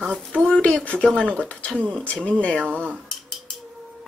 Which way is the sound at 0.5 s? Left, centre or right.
Centre.